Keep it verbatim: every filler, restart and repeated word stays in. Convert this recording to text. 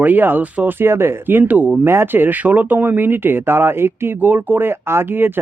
Real Sociedad. কিন্তু ম্যাচের ষোলোতম মিনিটে তারা একটি গোল করে আগিয়ে যায়।